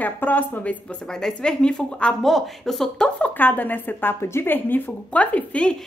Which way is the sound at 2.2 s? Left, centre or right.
Centre.